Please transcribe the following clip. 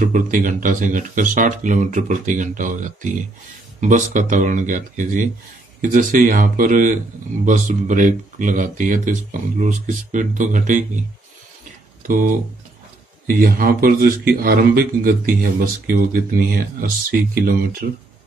प्रति घंटा से घटकर 60 किलोमीटर प्रति घंटा हो जाती है। बस का त्वरण ज्ञात कीजिए। कि जैसे यहाँ पर बस ब्रेक लगाती है तो इसका मतलब उसकी स्पीड तो घटेगी, तो यहाँ पर जो इसकी आरंभिक गति है बस की वो कितनी है, 80 किलोमीटर।